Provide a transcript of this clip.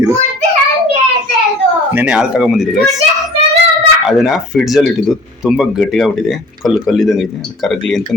ಇದು ನೆನ್ನೆ ಹಾಲು ತಗೊಂಬಂದಿದ್ದು ಗೈಸ್. ಅದನ್ನು ಫ್ರಿಡ್ಜಲ್ಲಿ ಇಟ್ಟಿದ್ದು, ತುಂಬ ಗಟ್ಟಿಗಾಗ್ಬಿಟ್ಟಿದೆ, ಕಲ್ಲು ಕಲ್ಲಿದ್ದಂಗೆ ಐತೆ. ಅದು ಕರಗಲಿ ಅಂತ.